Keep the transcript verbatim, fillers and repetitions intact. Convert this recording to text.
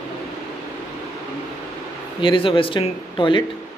Here is a western toilet.